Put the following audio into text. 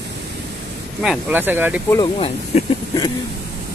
Men, ulah segala dipulung, men.